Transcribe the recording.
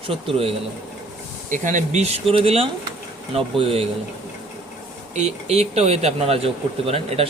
70 হয়ে গেল। এখানে 20 করে দিলাম, 90 হয়ে গেল। এই একটা ওয়েতে আপনারা যোগ করতে পারেন। এটা।